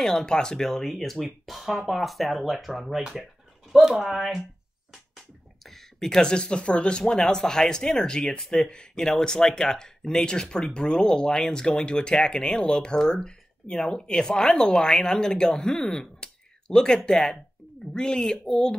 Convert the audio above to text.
Ion possibility is we pop off that electron right there. Bye-bye. Because it's the furthest one out, it's the highest energy. It's the, you know, it's like nature's pretty brutal. A lion's going to attack an antelope herd. You know, if I'm the lion, I'm going to go, look at that really old